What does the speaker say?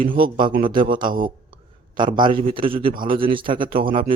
হোক বা কোনো দেবতা হোক, তার বাড়ির ভিতরে যদি ভালো জিনিস থাকে তখন আপনি।